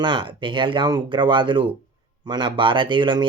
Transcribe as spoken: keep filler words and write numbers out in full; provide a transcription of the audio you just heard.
పెహల్గాం ఉగ్రవాదులు మన భారతీయుల మీద.